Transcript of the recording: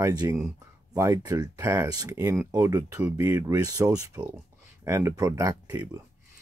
Vital tasks in order to be resourceful and productive.